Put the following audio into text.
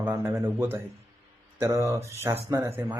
नव्याने उगवत आहेत. तर शासनाने असेल.